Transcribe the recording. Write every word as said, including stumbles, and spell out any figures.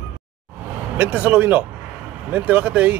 Vente, solo vino. Vente, bájate ahí.